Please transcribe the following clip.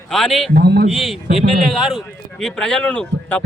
కానీ ఈ ఎమ్మెల్యే గారు ఈ ప్రజలను